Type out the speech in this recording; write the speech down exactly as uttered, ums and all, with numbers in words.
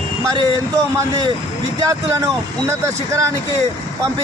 మరి ఎంతో మంది విద్యార్థులను ఉన్నత శిఖరానికి పంపి.